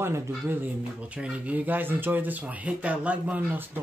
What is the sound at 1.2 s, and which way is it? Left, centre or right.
Speech, right.